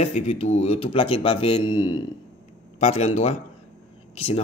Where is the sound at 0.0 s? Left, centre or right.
Left.